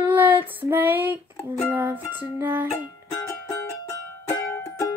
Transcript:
Let's make love tonight.